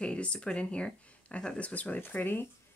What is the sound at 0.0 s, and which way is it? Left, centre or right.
Speech, left.